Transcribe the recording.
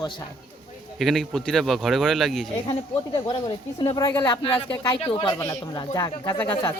বসায়। এখানে কি প্রতিটা বা ঘরে ঘরে লাগিয়েছে? এখানে প্রতিটা ঘরে ঘরে, পিছনে পড়ে গেলে আপনারা আজকে কাইতেও পারবে না তোমরা, যা গাছা গাছা।